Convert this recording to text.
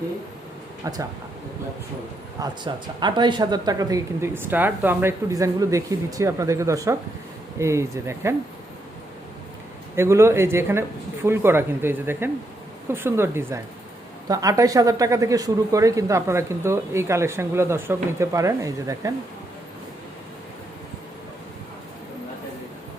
আচ্ছা আচ্ছা আচ্ছা, 28,000 টাকা থেকে কিন্তু স্টার্ট। তো আমরা একটু ডিজাইনগুলো দেখিয়ে দিচ্ছি আপনাদেরকে দর্শক। এই যে দেখেন, এগুলো এই যে এখানে ফুল করা কিন্তু, এই যে দেখেন খুব সুন্দর ডিজাইন। তো 28,000 টাকা থেকে শুরু করে কিন্তু আপনারা কিন্তু এই কালেকশানগুলো দর্শক নিতে পারেন। এই যে দেখেন।